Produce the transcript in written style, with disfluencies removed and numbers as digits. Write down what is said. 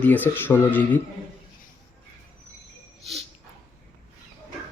দিয়েছে 16 জিবি।